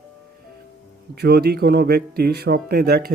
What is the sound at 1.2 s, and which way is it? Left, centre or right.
Speech, right.